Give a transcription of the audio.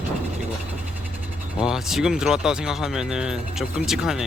이거 와, 지금 들어왔다고 생각하면은 좀 끔찍하네.